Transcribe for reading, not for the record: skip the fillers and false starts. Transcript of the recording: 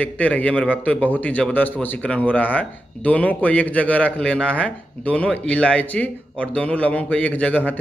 देखते रहिए मेरे भक्तों, बहुत ही ज़बरदस्त वशीकरण हो रहा है। दोनों को एक जगह रख लेना है, दोनों इलायची और दोनों लवंग को एक जगह।